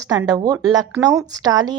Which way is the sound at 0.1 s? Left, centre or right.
Centre.